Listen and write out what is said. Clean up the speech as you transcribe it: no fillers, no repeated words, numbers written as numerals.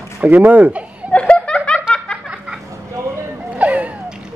គេមើល។